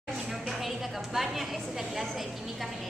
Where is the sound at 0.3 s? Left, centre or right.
Centre.